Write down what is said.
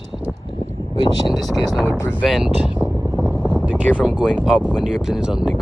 which in this case now would prevent the gear from going up when the airplane is on the